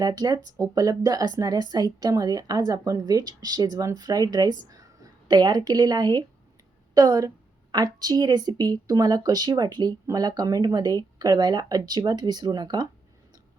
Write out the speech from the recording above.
घरातल्याच उपलब्ध असणाऱ्या साहित्यामध्ये आज आपण veg Schezwan fried rice तयार केलेला आहे. तर आजची ही रेसिपी तुम्हाला कशी वाटली मला कमेंटमध्ये कळवायला अजिबात विसरू नका.